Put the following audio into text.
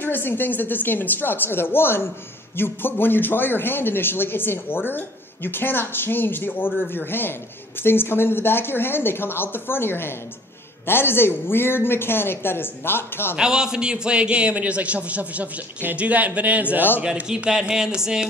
Interesting things that this game instructs are that, one, when you draw your hand initially, it's in order. You cannot change the order of your hand. Things come into the back of your hand, they come out the front of your hand. That is a weird mechanic that is not common. How often do you play a game and you're just like, shuffle, shuffle, shuffle, shuffle? Can't do that in Bohnanza. Yep. You got to keep that hand the same.